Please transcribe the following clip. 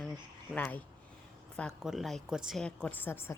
หลาย ฝากกดไลค์ กดแชร์ กดซับส